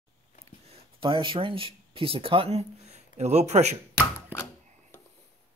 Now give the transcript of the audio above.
Fire syringe, piece of cotton, and a little pressure.